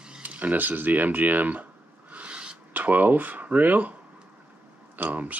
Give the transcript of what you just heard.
And this is the MGM 12 rail.